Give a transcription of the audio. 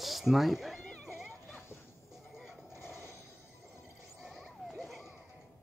Snipe.